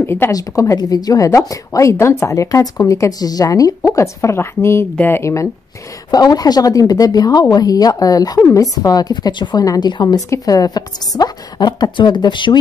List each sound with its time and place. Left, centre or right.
0.0 s a woman's voice: left
0.3 s a woman's voice: left
6.1 s a woman's voice: left
10.0 s a woman's voice: left